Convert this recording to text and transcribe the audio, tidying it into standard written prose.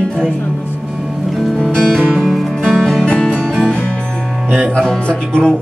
さっきこの。